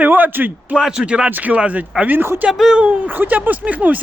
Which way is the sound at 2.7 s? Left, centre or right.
Right.